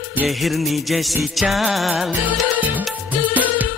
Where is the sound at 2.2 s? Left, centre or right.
Right.